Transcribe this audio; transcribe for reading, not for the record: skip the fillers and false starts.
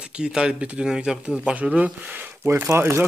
Ki Italia döneminde yaptığınız başvuru UEFA İcra.